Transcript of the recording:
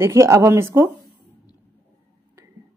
देखिए अब हम इसको